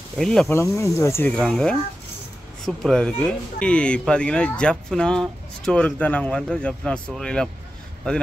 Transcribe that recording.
எல்லா பழமுமே இங்கே வச்சுருக்குறாங்க. சூப்பராக இருக்குது. பார்த்தீங்கன்னா ஜப்னா ஸ்டோருக்கு தான் நாங்கள் வந்தோம். ஜப்னா ஸ்டோர் எல்லாம்.